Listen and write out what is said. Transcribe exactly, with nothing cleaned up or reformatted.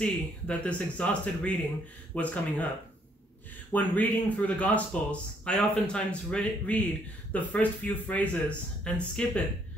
See that this exhausted reading was coming up. When reading through the Gospels, I oftentimes re- read the first few phrases and skip it.